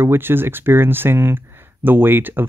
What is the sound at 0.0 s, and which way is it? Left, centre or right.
Speech, right.